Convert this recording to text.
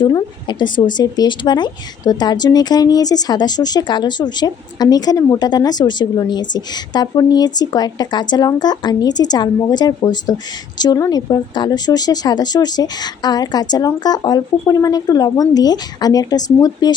চলুন একটা সর্ষের পেস্ট বানাই। তো তার জন্য এখানে নিয়েছি সাদা সর্ষে, কালো সর্ষে। আমি এখানে মোটা দানা সর্ষেগুলো নিয়েছি। তারপর নিয়েছি কয়েকটা কাঁচা লঙ্কা আর নিয়েছি চালমগজ আর পোস্ত। চলুন এরপর কালো সর্ষে, সাদা সর্ষে আর কাঁচা লঙ্কা অল্প পরিমাণে একটু লবণ দিয়ে আমি একটা স্মুথ পেস্ট।